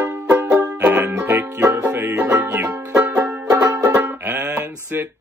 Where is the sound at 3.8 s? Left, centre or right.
Right.